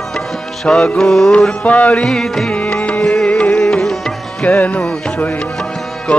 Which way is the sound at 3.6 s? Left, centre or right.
Centre.